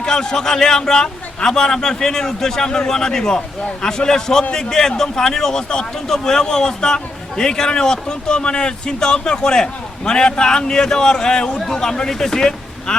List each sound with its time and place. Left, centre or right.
0.0 s a man's voice: centre